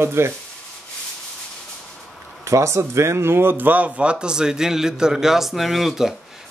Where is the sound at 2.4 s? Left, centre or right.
Right.